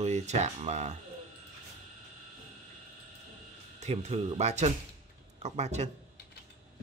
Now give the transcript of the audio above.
Tôi chạm thiềm thừ ba chân, cóc ba chân.